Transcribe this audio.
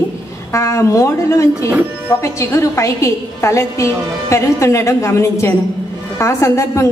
ఆ మోడులోంచి ఒక చిగురు పైకి తలెత్తి పెరుగుతుండడం గమనించాను. ఆ సందర్భంగా.